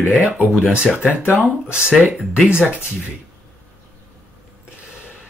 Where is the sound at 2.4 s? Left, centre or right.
Centre.